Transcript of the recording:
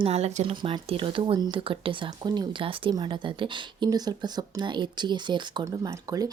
4 ಜನಕ್ಕೆ ಮಾಡ್ತಿರೋದು ಒಂದು ಕಟ್ಟು ಸಾಕು. ನೀವು ಜಾಸ್ತಿ ಮಾಡೋದಾದರೆ ಇನ್ನೂ ಸ್ವಲ್ಪ ಸೊಪ್ಪನ್ನ ಹೆಚ್ಚಿಗೆ ಸೇರಿಸ್ಕೊಂಡು ಮಾಡ್ಕೊಳ್ಳಿ.